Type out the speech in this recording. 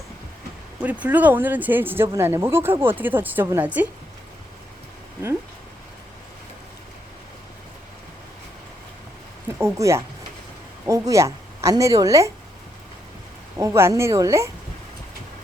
우리 블루가 오늘은 제일 지저분하네. 목욕하고 어떻게 더 지저분하지? 응? 오구야, 오구야, 안 내려올래? 오구 안 내려올래?